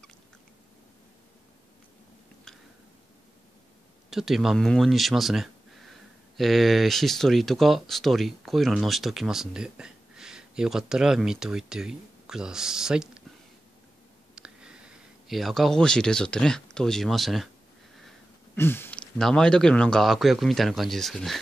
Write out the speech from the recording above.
ちょっと今無言にしますね。ヒストリーとかストーリー、こういうの載せておきますんで、よかったら見ておいてください。赤星レゾってね、当時いましたね。名前だけどなんか悪役みたいな感じですけどね。